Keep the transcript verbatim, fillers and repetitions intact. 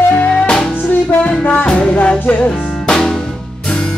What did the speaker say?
Sleep at night, I just.